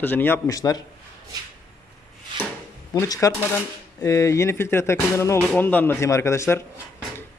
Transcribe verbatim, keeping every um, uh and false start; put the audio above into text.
Montajını yapmışlar. Bunu çıkartmadan e, yeni filtre takıldığında ne olur onu da anlatayım arkadaşlar.